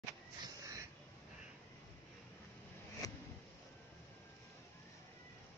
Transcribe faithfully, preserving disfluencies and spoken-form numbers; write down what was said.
(no speech)